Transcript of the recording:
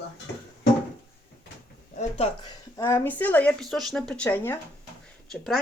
Так, місила я пісочне печення. Чи правильно?